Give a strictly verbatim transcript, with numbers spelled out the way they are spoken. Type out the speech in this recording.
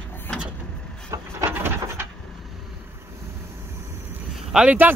Ale i tak.